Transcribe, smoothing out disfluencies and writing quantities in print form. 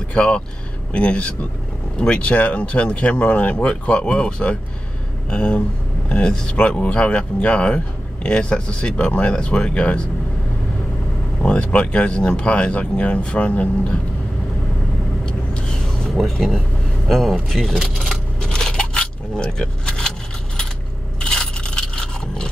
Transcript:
The car, we just reach out and turn the camera on, and it worked quite well. So this bloke will hurry up and go. Yes, that's the seatbelt, mate, that's where it goes. While this bloke goes in and pays, I can go in front and work in it. Oh, Jesus.